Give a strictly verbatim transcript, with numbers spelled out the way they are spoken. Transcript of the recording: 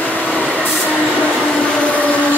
(no speech)